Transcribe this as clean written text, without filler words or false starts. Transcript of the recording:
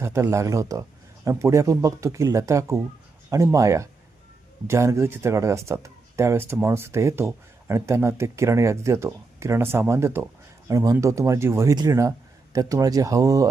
हाताला लागलं होतं. आणि पुढे आपण बघतो की लता काकू आणि माया जानकीचं चित्र काढत असतात. त्यावेळेस तो माणूस तिथे येतो आणि त्यांना ते किराणा यादी देतो, किराणा सामान देतो आणि म्हणतो, तुम्हाला जी वही दिली ना, त्यात तुम्हाला जे हवं.